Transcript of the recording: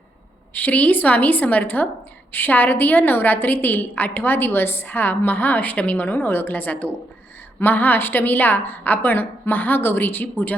श्री स्वामी समर्थ. शारदीय नवरात्रीतील आठवा दिवस हा महाअष्टमी म्हणून ओळखला जातो. महाअष्टमीला आपण महागौरीची पूजा.